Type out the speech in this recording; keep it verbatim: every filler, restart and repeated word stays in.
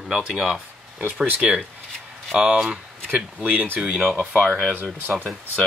Melting off. It was pretty scary. Um, it could lead into, you know, a fire hazard or something. So.